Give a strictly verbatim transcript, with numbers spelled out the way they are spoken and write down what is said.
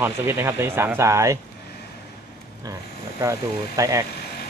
Horn switch นะครับตัวนี้ สาม สาย อ่าแล้วก็ดู triac.